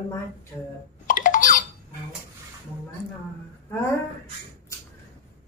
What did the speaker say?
Macet. Mau mana? Hah?